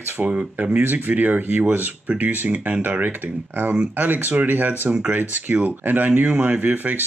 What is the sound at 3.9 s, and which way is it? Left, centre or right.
Speech, right.